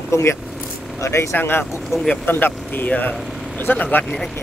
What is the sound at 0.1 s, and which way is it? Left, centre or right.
Speech, left.